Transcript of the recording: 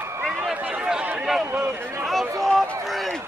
Bring it up, bring it up, bring it up. Out on three.